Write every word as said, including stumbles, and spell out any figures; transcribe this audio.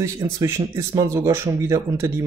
Inzwischen ist man sogar schon wieder unter die